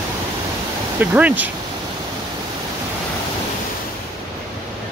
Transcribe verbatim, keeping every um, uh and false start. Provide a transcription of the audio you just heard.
The Grinch.